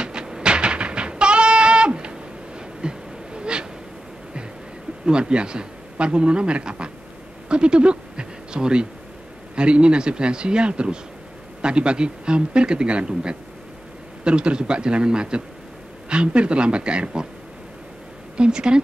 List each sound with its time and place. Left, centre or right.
0.0 s music: centre
2.8 s a sound: centre
5.0 s a man's voice: centre
18.4 s a man's voice: centre